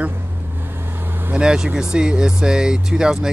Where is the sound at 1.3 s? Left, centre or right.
Centre.